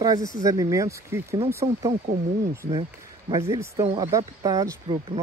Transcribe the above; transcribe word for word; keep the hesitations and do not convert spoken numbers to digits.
Traz esses alimentos que, que não são tão comuns, né? Mas eles estão adaptados para o.